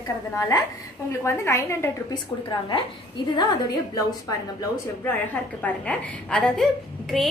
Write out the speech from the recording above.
இருக்கிறதுனால உங்களுக்கு வந்து 900 ருபீஸ் கொடுக்குறாங்க. இதுதான் அதோடைய பிளவுஸ் பாருங்க. பிளவுஸ் எவ்வளோ அழகா இருக்கு பாருங்க. அதாவது கிரே.